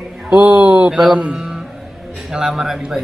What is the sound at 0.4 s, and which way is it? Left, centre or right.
A man's voice, right.